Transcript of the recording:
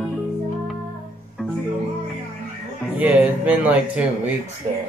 Yeah, it's been like 2 weeks though.